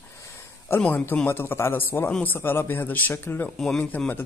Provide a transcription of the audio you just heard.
المهم ثم تضغط على الصورة المصغرة بهذا الشكل، ومن ثم.